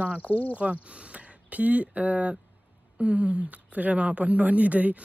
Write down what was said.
Jeancourt. Puis, vraiment pas une bonne idée.